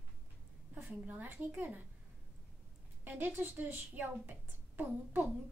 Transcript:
Dat vind ik dan echt niet kunnen. En dit is dus jouw bed. Pong, pong.